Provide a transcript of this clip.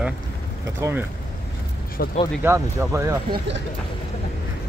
Ja? Vertrau mir. Ich vertraue dir gar nicht, aber ja.